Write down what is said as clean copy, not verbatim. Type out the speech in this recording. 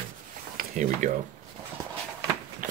Here we go.